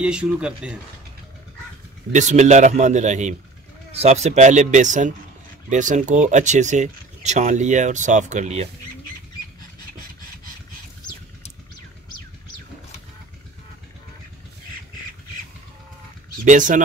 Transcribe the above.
ये शुरू करते हैं। बिस्मिल्लाहिर्रहमानिर्रहीम। सबसे पहले बेसन को अच्छे से छान लिया और साफ़ कर लिया। बेसन।